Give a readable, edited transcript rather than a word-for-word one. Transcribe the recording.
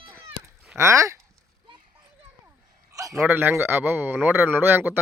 ಆ ನೋಡ್ರಿ ಹೆಂಗೆ ಅಬ್ಬ, ನೋಡ್ರಿ ನೋಡು ಹೆಂಗೆ ಕೂತ.